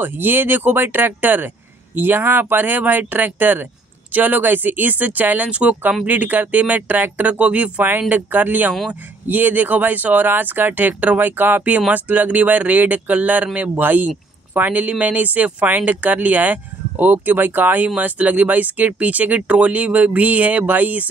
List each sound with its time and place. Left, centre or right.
0.0 s speech: right